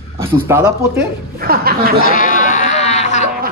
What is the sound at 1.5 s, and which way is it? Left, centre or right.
Speech, right.